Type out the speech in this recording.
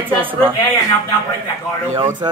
做是吧？ Yeah, now break that guard open.